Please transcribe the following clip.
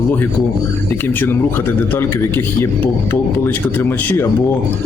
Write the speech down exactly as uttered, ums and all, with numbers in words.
Логіку, яким чином рухати детальки, в яких є по- по- поличкотримачі або.